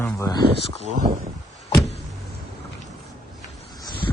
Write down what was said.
Скло.